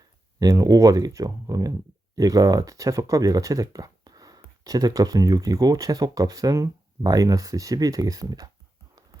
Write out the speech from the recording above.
얘는 5가 되겠죠. 그러면 얘가 최소값, 얘가 최대값. 최대값은 6이고 최소값은 마이너스 10이 되겠습니다.